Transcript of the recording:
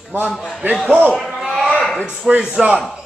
Come on, big pull. Big squeeze, John.